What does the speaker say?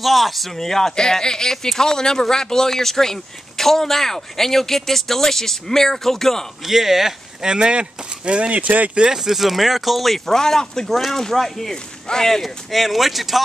Awesome, you got that? If you call the number right below your screen, call now, and you'll get this delicious miracle gum. Yeah, and then you take this. This is a miracle leaf right off the ground right here. Right here. And Wichita.